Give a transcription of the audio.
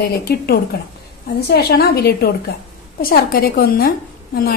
അതിലേക്ക് ഇട്ട് കൊടുക്കണം. അതിനുശേഷമാണ് അവിലിട്ട് കൊടുക്കുക. അപ്പോൾ ശർക്കരയൊക്കെ ഒന്ന് നന്നായി.